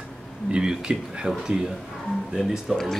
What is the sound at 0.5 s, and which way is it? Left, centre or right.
Speech, centre.